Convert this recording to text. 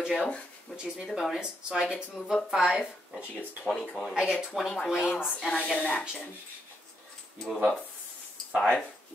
Which gives me the bonus. So I get to move up 5. And she gets 20 coins. I get 20 coins, and I get an action. You move up 5?